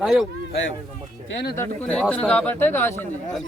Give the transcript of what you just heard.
తేనె తట్టుకునే విత్తనం కాబట్టే కాసింది.